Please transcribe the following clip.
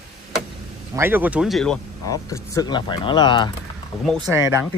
Máy cho cô chú anh chị luôn. Đó, thực sự là phải nói là một cái mẫu xe đáng.